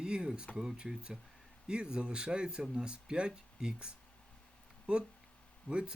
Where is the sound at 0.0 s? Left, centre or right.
Centre.